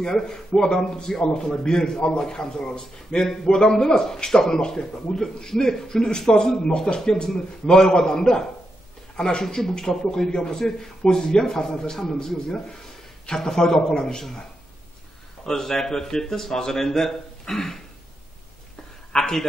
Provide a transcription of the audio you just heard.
Bu odamni bizga Alloh taolo berdi, Allohga hamd bo'lsin. Men bu odamni emas, kitobni maqtayapman. U shunday ustozni maqtashga bizni loyiq odamda. Ana shuning uchun bu kitobni o'qiydigan bo'lsak, o'zingizga ham, farzandlar hammamizga o'zingizga katta foyda olib qolamiz inshaalloh. O'zingiz aytib o'tib ketdingiz, hozir endi aqida.